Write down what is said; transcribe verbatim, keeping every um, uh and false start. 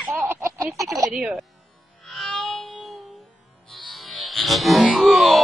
Let me take a video.